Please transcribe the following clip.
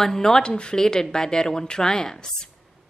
Are not inflated by their own triumphs.